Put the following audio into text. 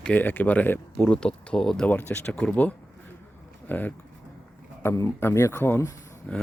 একেবারে পুরো তথ্য দেওয়ার চেষ্টা করব। আমি এখন।